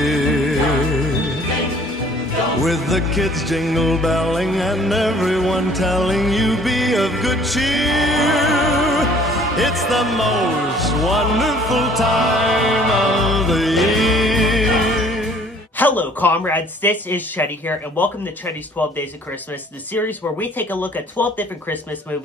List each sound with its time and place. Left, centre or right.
0.0 s music: centre
2.6 s music: centre
15.8 s speech: left
19.9 s speech: left